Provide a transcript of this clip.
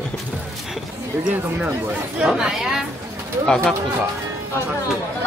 여기는 동네는 뭐예요? 어? 아사쿠사. 아사쿠.